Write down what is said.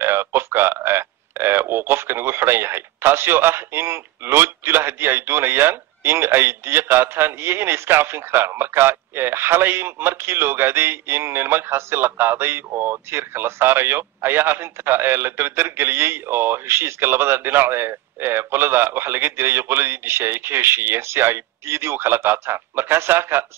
qofka uu qofkani u xidhan yahay, taasi oo ah in loo dilo haddii ay doonayaan, in ay diyo qaataan iyo inay iska cafin karaan. Marka xalay markii la ogaaday in nimankaasi la qaaday oo tiirka la saarayo ayaa arrinta la dardargeliyey, oo heshiiska labada dhinac ee qolada wax laga dilay iyo qoladii dishay ay ka heshiiyeen si ay diyadii u kala qaataan. Markaasaa.